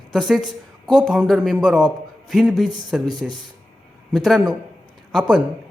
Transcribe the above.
तसेच co founder member of Finbiz Services. मित्रांनो, आपण.